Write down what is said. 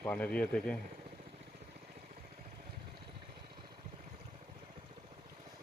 পানের ইয়ে থেকে।